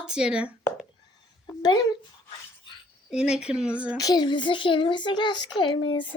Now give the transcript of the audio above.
At yere. Benim Yine kırmızı. Kırmızı kırmızı göz kırmızı.